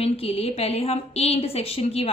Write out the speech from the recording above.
के लिए पहले हम ए इंटरसेक्शन की।